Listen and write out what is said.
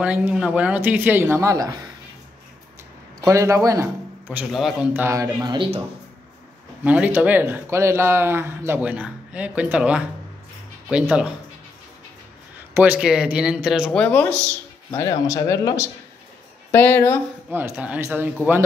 Una buena noticia y una mala. ¿Cuál es la buena? Pues os la va a contar Manolito. Manolito, a ver, ¿cuál es la buena? Cuéntalo, va. Cuéntalo. Pues que tienen tres huevos, ¿vale? Vamos a verlos. Pero, bueno, han estado incubando.